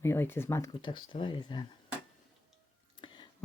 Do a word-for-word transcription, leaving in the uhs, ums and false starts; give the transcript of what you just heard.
Mój ojciec z matką tak wstawali z rana.